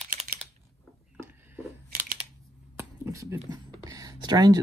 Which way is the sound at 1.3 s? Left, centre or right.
Centre.